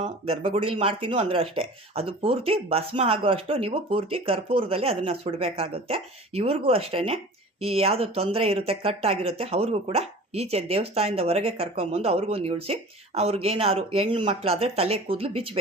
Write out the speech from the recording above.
ಗರ್ಭಗುಡಿಲಿ ಮಾಡ್ತೀನೋ ಅಂದ್ರೆ ಅಷ್ಟೇ, ಅದು ಪೂರ್ತಿ ಭಸ್ಮ ಆಗುವಷ್ಟು ನೀವು ಪೂರ್ತಿ ಕರ್ಪೂರದಲ್ಲಿ ಅದನ್ನು ಸುಡಬೇಕಾಗುತ್ತೆ. ಇವ್ರಿಗೂ ಅಷ್ಟೇ, ಈ ಯಾವುದು ತೊಂದರೆ ಇರುತ್ತೆ, ಕಟ್ಟಾಗಿರುತ್ತೆ, ಅವ್ರಿಗೂ ಕೂಡ ಈಚೆ ದೇವಸ್ಥಾನದಿಂದ ಹೊರಗೆ ಕರ್ಕೊಂಬಂದು ಅವ್ರಿಗೂ ನಿಲ್ಲಿಸಿ, ಅವ್ರಿಗೇನಾದ್ರು ಹೆಣ್ಣು ಮಕ್ಕಳಾದರೆ ತಲೆ ಕೂದಲು ಬಿಚ್ಚಬೇಕು.